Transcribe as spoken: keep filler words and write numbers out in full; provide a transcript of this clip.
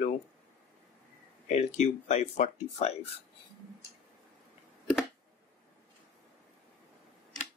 L cube by forty-five.